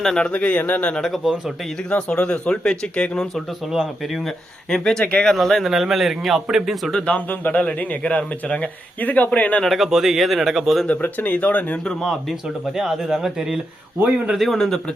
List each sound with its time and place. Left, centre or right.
0.2 s speech: left
1.0 s a man's voice: centre
1.9 s speech: left
3.3 s a man's voice: centre
4.7 s speech: centre
5.3 s a man's voice: centre
6.9 s a man's voice: left
9.6 s a man's voice: centre
11.0 s a man's voice: left
12.7 s a man's voice: centre